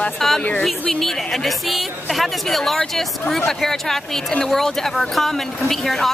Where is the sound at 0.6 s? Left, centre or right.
Centre.